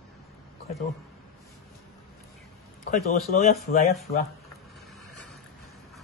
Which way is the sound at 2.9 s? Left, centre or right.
Centre.